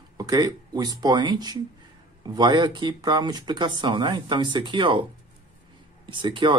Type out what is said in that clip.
Ok? O expoente vai aqui para a multiplicação, né? Então, isso aqui, ó,